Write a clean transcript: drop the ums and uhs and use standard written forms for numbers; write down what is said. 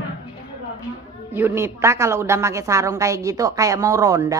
Yunita kalau udah pakai sarung kayak gitu kayak mau ronda.